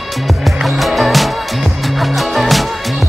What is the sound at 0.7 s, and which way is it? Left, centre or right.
Music, centre.